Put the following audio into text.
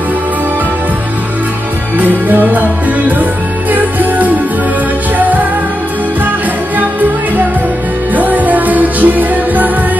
Ngày nào là từ lúc yêu thương vừa chớm, ta hẹn nhau cúi đầu nói lời chia tay.